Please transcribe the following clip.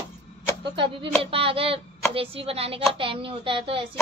तो कभी भी मेरे पास अगर रेसिपी बनाने का टाइम नहीं होता है तो ऐसी।